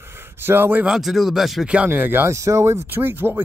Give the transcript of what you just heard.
So we've had to do the best we can here, guys. So we've tweaked what we